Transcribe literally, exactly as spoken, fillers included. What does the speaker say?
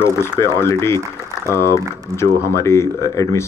लोग उस पर ऑलरेडी जो हमारी एडमिनिस्ट्रेशन।